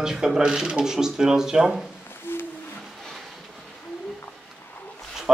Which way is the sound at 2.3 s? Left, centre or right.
Left.